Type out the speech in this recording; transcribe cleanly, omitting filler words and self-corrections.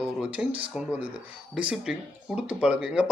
ஒரு சேஞ்சஸ் கொண்டு வந்தது. டிசிப்ளின் கொடுத்து பழகு. எங்கள் அப்பா.